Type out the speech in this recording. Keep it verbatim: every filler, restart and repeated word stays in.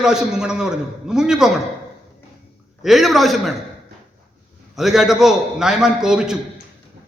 പ്രാവശ്യം മുങ്ങണം എന്ന് പറഞ്ഞു. ഒന്ന് മുങ്ങിപ്പൊങ്ങണം, ഏഴ് പ്രാവശ്യം വേണം. അത് കേട്ടപ്പോൾ നയമാൻ കോപിച്ചു.